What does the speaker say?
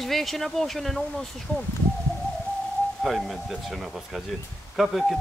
Vekshin e poshën e nonës si shkon. Haj me det që në pas ka gjetë. Kape.